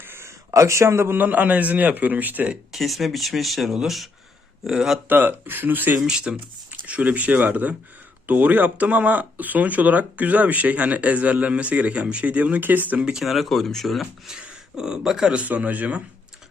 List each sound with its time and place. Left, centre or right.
0.0 s a man's voice: right
2.7 s speech: centre
5.0 s speech: right
6.1 s speech: centre
13.0 s speech: centre
13.2 s speech: centre
15.4 s speech: right